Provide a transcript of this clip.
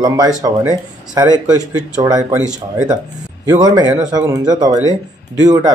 लम्बाइ छ भने 21.5 फिट चौडाइ पनि छ है त। यो घरमा हेर्न सक्नुहुन्छ तपाईले दुईवटा।